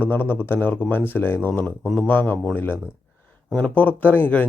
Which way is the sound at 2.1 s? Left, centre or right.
Left.